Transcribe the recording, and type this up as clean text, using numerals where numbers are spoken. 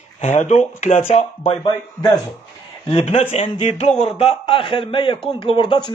هادو ثلاثة bye bye دازو. البنات عندي د الورده، آخر ما يكون د الورده.